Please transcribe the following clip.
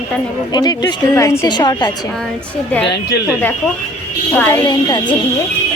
এটা একটু লেন্থে শর্ট আছে। দেখো দেখো, ওটা length আছে। দিয়ে।